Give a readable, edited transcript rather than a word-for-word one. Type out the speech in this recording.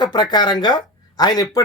ప్రకారంగా ఆయన.